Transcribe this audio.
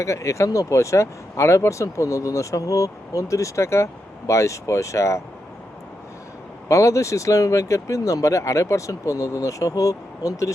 টাকা 51 পয়সা, 2.5% প্রণোদনা সহ 29 টাকা 22 পয়সা। বাংলাদেশ ইসলামী ব্যাংকের পিন নাম্বারে 2.5% প্রণোদনা সহ 29।